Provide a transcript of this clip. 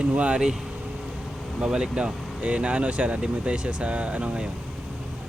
January. Babalik daw. Eh naano siya, na-demonetize siya sa ano ngayon.